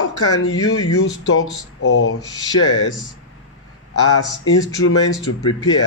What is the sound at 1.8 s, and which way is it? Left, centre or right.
Speech, left.